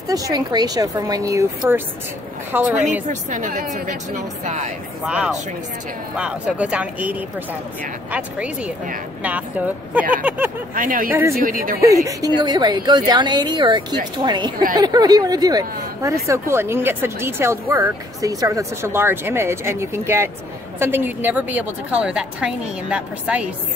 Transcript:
The shrink ratio from when you first color it? 20% of its original size is what it shrinks to. Wow, so it goes down 80%. Yeah. That's crazy. Yeah. Math, duh. Yeah. I know, you can do it either way. You can go either way. It goes down 80 or it keeps 20. Right. Whatever way you want to do it. That is so cool. And you can get such detailed work. So you start with such a large image and you can get something you'd never be able to color that tiny and that precise.